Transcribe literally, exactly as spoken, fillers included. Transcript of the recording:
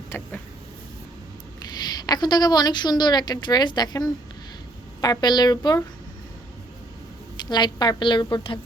থাকবে। এখন দেখাবো অনেক সুন্দর একটা ড্রেস, দেখেন পার্পেলের উপর, লাইট পার্পেলের উপর থাকবে।